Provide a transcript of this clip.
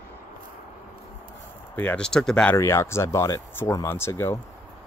But yeah, I just took the battery out because I bought it 4 months ago.